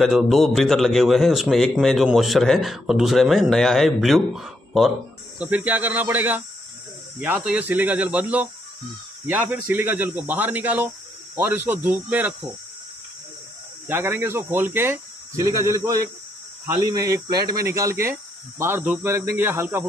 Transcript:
का जो दो ब्रीदर लगे हुए हैं उसमें एक में जो मॉइस्चर है और दूसरे में नया है ब्लू। और तो फिर क्या करना पड़ेगा, या तो ये सिलिका जेल बदलो या फिर सिलिका जेल को बाहर निकालो और इसको धूप में रखो। क्या करेंगे, इसको खोल के सिलिका जेल को एक थाली में, एक प्लेट में निकाल के बाहर धूप में रख देंगे या हल्का।